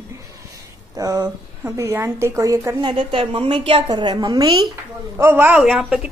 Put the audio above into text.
तो अभी आंटी को ये करने देते हैं। मम्मी क्या कर रहे हैं? मम्मी ओ वाह, यहाँ पे।